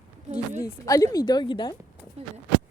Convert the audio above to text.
Gizliyiz. Ali miydi o giden? Hadi.